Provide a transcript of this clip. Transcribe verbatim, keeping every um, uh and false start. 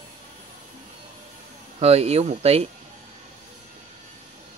Hơi yếu một tí.